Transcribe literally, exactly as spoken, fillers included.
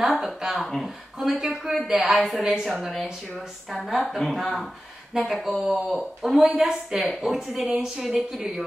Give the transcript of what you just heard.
なとか、うん、この曲でアイソレーションの練習をしたなとか、うん、なんかこう思い出してお家で練習できるよ。